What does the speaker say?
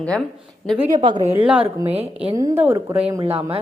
இந்த வீடியோ பார்க்குற எல்லாருக்குமே எந்த ஒரு குறையும் இல்லாமல்.